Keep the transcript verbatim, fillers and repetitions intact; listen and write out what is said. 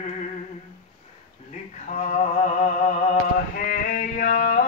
लिखा है या।